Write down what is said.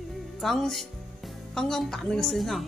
刚刚把那个身上。